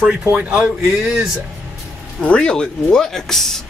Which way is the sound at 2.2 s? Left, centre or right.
Centre.